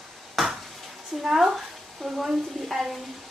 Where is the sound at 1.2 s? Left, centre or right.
Centre.